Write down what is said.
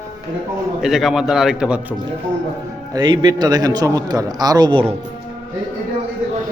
এই জায়গায় আমাদের আরেকটা বাথরুম। আর এই বেডটা দেখেন চমৎকার, আরো বড়।